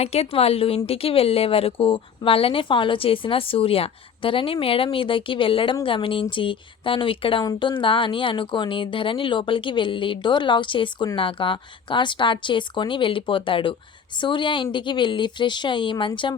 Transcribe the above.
సాకేత్ వాళ్ళు ఇంటికి వెళ్ళే వరకు వాళ్ళనే ఫాలో చేసిన సూర్య ధరణి మేడ మీదకి వెళ్ళడం గమనించి తను ఇక్కడ ఉంటుందా అని అనుకొని ధరణి లోపలికి వెళ్ళి డోర్ లాక్ చేసుకున్నాక కార్ స్టార్ట్ చేసుకొని వెళ్ళిపోతాడు. సూర్య ఇంటికి వెళ్ళి ఫ్రెష్ అయ్యి మంచం.